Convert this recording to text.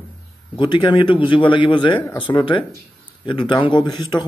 গতিকে আমি এইটো বুজিব লাগিব যে আচলতে এই দুটা অংক বিশিষ্ট।